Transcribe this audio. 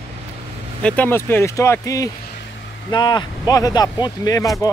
Então, meus queridos, estou aqui na borda da ponte mesmo agora.